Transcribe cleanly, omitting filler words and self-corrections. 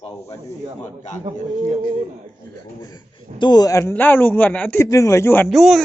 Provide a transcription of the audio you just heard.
ป่ากันอยู่ฮอดกลางเดือน ตู้อันลาวลุงนวลอาทิตย์หนึ่งล่ะอยู่หั่น อยู่คือ